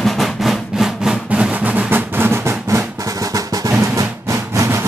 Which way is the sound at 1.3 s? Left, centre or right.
Right.